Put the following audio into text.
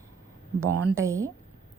బాగుంటాయి.